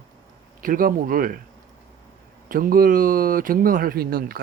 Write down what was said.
결과물을 증명할 수 있는.